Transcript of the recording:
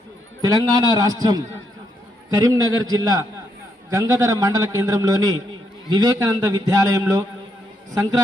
తెలంగాణ రాష్ట్రం కరీంనగర్ జిల్లా గంగాధర మండల కేంద్రంలోని వివేకానంద విద్యాలయంలో సంక్రాంతి.